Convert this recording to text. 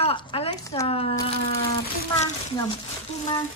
Alex Puma, nhầm, Puma.